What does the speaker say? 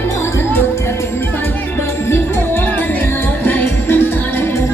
บ่ทันลุกก็เป็นไฟเบิ่งที่หัวกันลาวไทยน้ำตาไหลลง